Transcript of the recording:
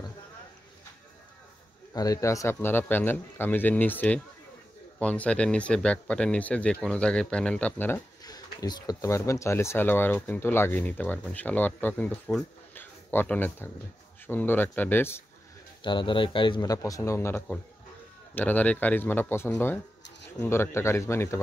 আর এটা আছে আপনারা প্যানেল, কামিজের নিচে, ফ্রন্ট সাইডের নিচে, ব্যাক পার্টের নিচে, যে কোনো জায়গায় প্যানেলটা আপনারা ইউজ করতে পারবেন। চাইলে সালোয়ারও কিন্তু লাগিয়ে নিতে পারবেন। সালোয়ারটাও কিন্তু ফুল কটনের থাকবে। সুন্দর একটা ড্রেস। যারা যারা এই কারিজমাটা পছন্দ, ওনারা খোল। যারা যারা এই কারিজমাটা পছন্দ হয়, সুন্দর একটা কারিজমা নিতে পারবেন।